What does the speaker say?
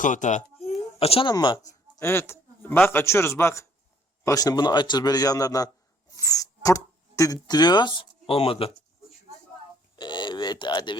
Çikolata. Açalım mı? Evet. Bak açıyoruz bak. Bak şimdi bunu açacağız böyle yanlardan. Pırt dedirtiyoruz. Olmadı. Evet hadi.